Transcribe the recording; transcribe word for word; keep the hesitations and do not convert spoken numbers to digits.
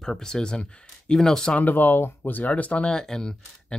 purposes. And even though Sandoval was the artist on that, and, and